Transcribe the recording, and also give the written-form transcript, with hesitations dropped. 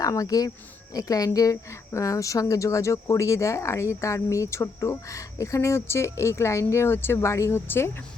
আমাকে এই ক্লায়েন্টের সঙ্গে যোগাযোগ করিয়ে দেয়। আর এই তার মেয়ে ছোট্ট। এখানে হচ্ছে এই ক্লায়েন্টের হচ্ছে বাড়ি হচ্ছে।